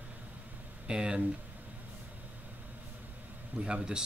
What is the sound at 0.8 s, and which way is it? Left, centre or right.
Speech, centre.